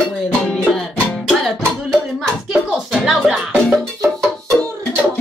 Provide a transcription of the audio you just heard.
Puedo olvidar. Para todo lo demás, ¿qué cosa, Laura? Susurro.